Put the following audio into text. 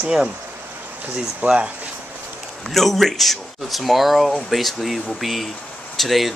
See him, because he's black. No racial. So tomorrow basically will be today.